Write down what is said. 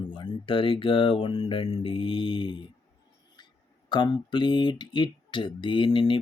ఒంటరిగా ఉండండి. Complete it. దీనిని.